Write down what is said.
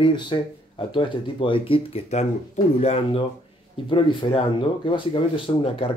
Abrirse a todo este tipo de kits que están pululando y proliferando, que básicamente son una